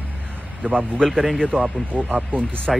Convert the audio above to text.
जब आप गूगल करेंगे तो आपको उनकी साइट।